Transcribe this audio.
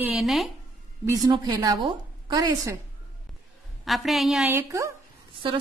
એને બીજનો ફેલાવો કરે છે. આપણે અહીંયા એક સરસ.